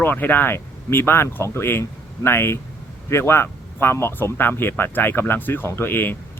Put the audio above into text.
รอดให้ได้ มีบ้านของตัวเองใน เรียกว่าความเหมาะสมตามเหตุปัจจัยกำลังซื้อของตัวเอง